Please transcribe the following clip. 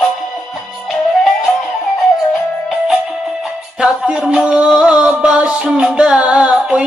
Takdirmi başımda.